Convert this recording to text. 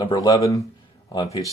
Number 11 on page